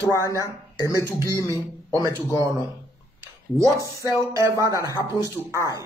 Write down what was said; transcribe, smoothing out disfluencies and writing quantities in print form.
Tụrụ anya emetụgo imi, o metụgo ọnụ. Whatsoever that happens to eye.